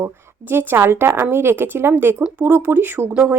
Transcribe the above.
যে চালটা আমি রেখেছিলাম দেখুন পুরোপুরি শুকনো হয়ে।